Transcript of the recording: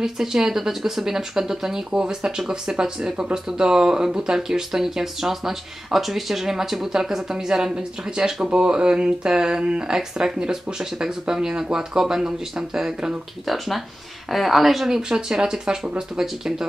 Jeżeli chcecie dodać go sobie na przykład do toniku, wystarczy go wsypać po prostu do butelki, już z tonikiem wstrząsnąć. Oczywiście, jeżeli macie butelkę z atomizerem, będzie trochę ciężko, bo ten ekstrakt nie rozpuszcza się tak zupełnie na gładko, będą gdzieś tam te granulki widoczne. Ale jeżeli przecieracie twarz po prostu wacikiem, to